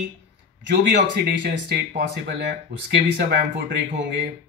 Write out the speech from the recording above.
जो भी oxidation state possible है उसके भी सब एम्फोटेरिक होंगे।